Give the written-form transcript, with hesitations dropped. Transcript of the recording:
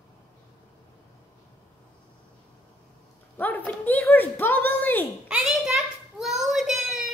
Wow, the vinegar is bubbling! And it's exploding!